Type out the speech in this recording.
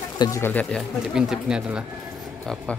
Kita juga lihat ya, intip-intip ini adalah apa?